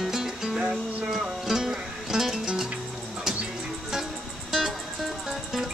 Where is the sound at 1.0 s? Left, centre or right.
Centre.